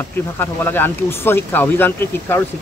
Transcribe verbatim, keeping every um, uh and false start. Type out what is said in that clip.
মাতৃভাষাত হ'ব লাগে। আনকি উচ্চ শিক্ষা, অভিযান্ত্ৰিক শিক্ষা আৰু।